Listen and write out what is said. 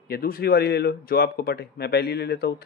या दूसरी वाली ले लो, जो आपको पटे। मैं पहली ले लेता हूँ।